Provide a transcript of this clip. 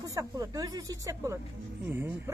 Кылсак болот, өзүбүз ичсек болот.